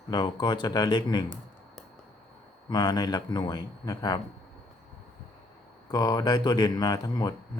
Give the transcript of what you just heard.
เราก็จะได้เลข 1 มาในหลักหน่วยนะครับ ก็ได้ตัวเด่นมาทั้งหมด